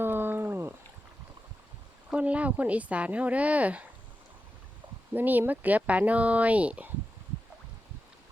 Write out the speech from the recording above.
อง คนลาวคนอีสานเฮาเด้อ มื้อนี้มาเกือปลาน้อย